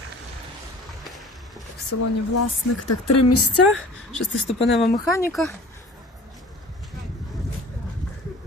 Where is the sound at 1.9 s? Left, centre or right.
Left.